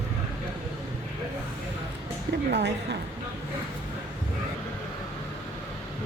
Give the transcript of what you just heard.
เรียบร้อยค่ะ